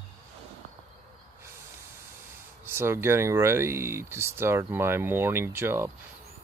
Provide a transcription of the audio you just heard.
So getting ready to start my morning job.